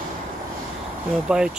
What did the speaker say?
By